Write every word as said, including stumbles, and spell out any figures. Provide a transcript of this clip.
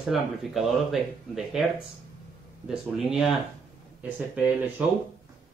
Es el amplificador de, de Hertz de su línea S P L Show.